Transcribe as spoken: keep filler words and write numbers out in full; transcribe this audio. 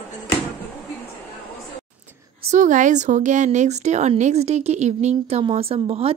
So guys हो गया है नेक्स्ट डे और नेक्स्ट डे की इवनिंग का मौसम बहुत।